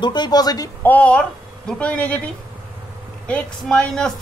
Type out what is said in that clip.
দুটোই positive or দুটোই negative. X minus.